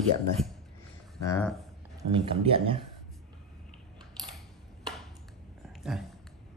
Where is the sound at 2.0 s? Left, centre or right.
Centre.